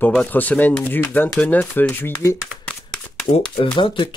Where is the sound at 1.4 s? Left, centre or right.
Left.